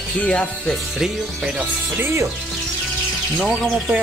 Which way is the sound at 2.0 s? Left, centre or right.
Right.